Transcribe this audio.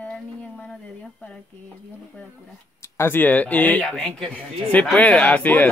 Al niño en manos de Dios para que Dios lo pueda curar. Así es. Y ya ven que sí puede, así es.